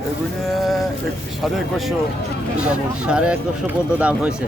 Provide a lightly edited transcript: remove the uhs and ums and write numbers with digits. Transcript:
এগুলো 2150। 2150 পর্যন্ত দাম হয়েছে।